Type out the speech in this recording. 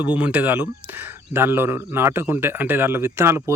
భూమి ఉంటే చాలు, దానిలో నాటుకుంటే అంటే దానిలో విత్తనాలు.